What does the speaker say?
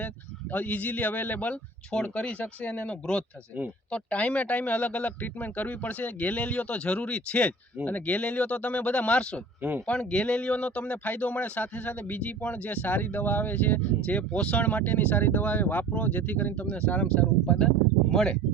Easily available છોડ કરી શકશે અને એનો ગ્રોથ થશે. તો ટાઈમે ટાઈમે અલગ અલગ ટ્રીટમેન્ટ કરવી પડશે. ગેલેલિયો તો જરૂરી છે જ અને ગેલેલિયો તો તમે બધા મારશો જ, પણ ગેલેલિયોનો તમને ફાયદો મળે, સાથે સાથે બીજી પણ જે સારી દવા આવે છે, જે પોષણ માટેની સારી દવા આવે, વાપરો, જેથી કરીને તમને સારામાં સારું ઉત્પાદન મળે.